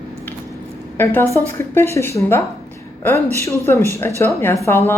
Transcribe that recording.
Evet, hastamız 45 yaşında. Ön dişi uzamış. Açalım. Yani.